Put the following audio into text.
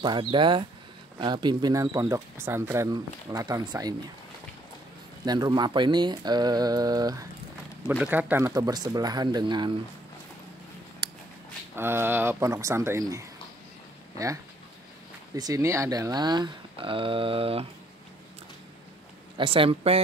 Pada pimpinan pondok pesantren Latansa ini. Dan rumah apa ini berdekatan atau bersebelahan dengan pondok pesantren ini. Ya. Di sini adalah SMP